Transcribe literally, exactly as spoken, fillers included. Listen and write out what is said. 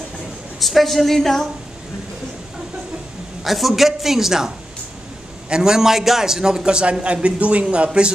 Especially now. I forget things now. And when my guys, you know, because I'm, I've been doing uh, prison.